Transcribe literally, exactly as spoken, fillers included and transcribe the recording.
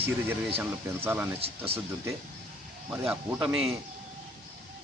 రిజర్వేషన్లు పెంచాలనే చిత్తశుద్ధి ఉంటే మరి ఆ కూటమి.